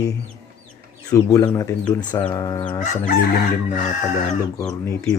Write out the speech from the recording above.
Subo lang natin dun sa naglilimlim na Tagalog or native.